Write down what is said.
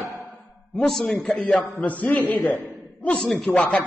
Muslimka iyo masiixiga, muslimkii waa ka.